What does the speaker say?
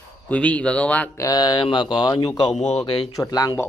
Quý vị và các bác mà có nhu cầu mua cái chuột lang bọ.